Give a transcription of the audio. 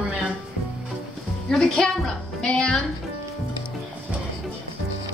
Man. You're the camera, man.